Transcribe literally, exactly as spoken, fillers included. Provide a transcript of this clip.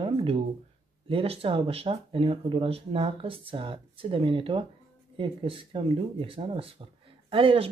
دوو. لێرەش چ هاوبەشە لە نێوان ئەو دوو ڕاژە؟ ناقس چوار. چ دەمێنێتەوە؟ X کەم دوو یەکسانە بە سفر. ئەلێرەش.